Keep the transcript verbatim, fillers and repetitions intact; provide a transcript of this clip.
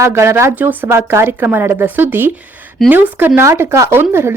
ಗಣರಾಜ್ಯೋತ್ಸವ ಕಾರ್ಯಕ್ರಮ ನಡೆದ ಸುದ್ದಿ ನ್ಯೂಸ್ ಕರ್ನಾಟಕ ಒಂದರಲ್ಲಿ.